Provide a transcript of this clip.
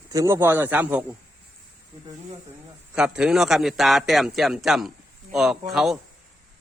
ถึงว่าพอ136 ถึงเยอะถึงเยอะ ครับถึงเนาะครับนี่ตาแต้มแจ่มจ้ำออกเขา